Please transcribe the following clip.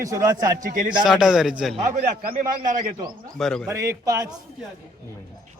सुरुवात 60ची केली. 60,000च झाली. मागू द्या, कमी मागणारा घेतो. बरोबर. बरं, 1-5.